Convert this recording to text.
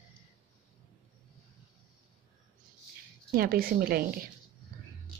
यहाँ पे इसे मिलाएंगे।